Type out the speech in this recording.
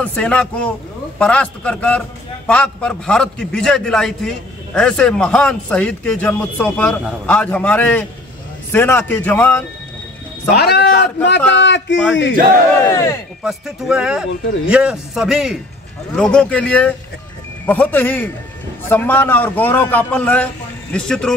सेना को परास्त कर कर पाक पर भारत की विजय दिलाई थी। ऐसे महान शहीद के जन्मोत्सव पर आज हमारे सेना के जवान भारत माता की उपस्थित हुए हैं। ये सभी लोगों के लिए बहुत ही सम्मान और गौरव का पल है। निश्चित रूप।